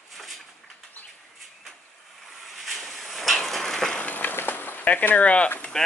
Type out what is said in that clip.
Backing her up.